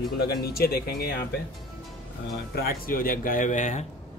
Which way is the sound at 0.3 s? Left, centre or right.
Left.